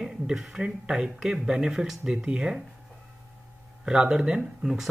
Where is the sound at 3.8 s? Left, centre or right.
Centre.